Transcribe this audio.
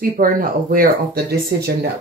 People are not aware of the decision that